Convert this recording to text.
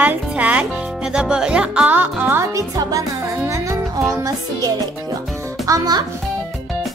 Tel tel ya da böyle A bir taban alanının olması gerekiyor. Ama